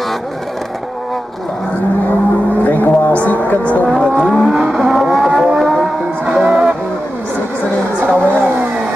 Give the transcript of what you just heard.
Grégoire Sikkens Nummer 3, roter Vorder 3000 96 AWR.